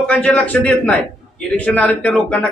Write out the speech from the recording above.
लोकांचे लक्ष देत नाही. इलेक्शन आले त्या लोकांना.